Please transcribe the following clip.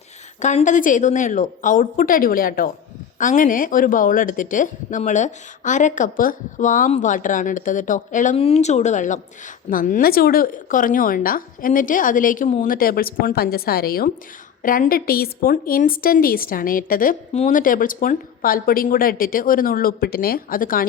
കണ്ടത് ചെയ്തു എന്നേ ഉള്ളൂ, ഔട്ട്പുട്ട് അടിപൊളിയാട്ടോ. അങ്ങനെ ഒരു ബൗളെടുത്തിട്ട് നമ്മൾ അര കപ്പ് വാം വാട്ടറാണ് എടുത്തത് കേട്ടോ. ഇളം ചൂട് വെള്ളം, നന്ന ചൂട് കുറഞ്ഞു പോകണ്ട. എന്നിട്ട് അതിലേക്ക് 3 ടേബിൾ സ്പൂൺ പഞ്ചസാരയും 2 ടീസ്പൂൺ ഇൻസ്റ്റൻറ്റ് ഈസ്റ്റാണ് ഇട്ടത്. 3 ടേബിൾ സ്പൂൺ പാൽപ്പൊടിയും കൂടെ ഇട്ടിട്ട് ഒരു നുള്ളു ഉപ്പിട്ടിനെ അത്.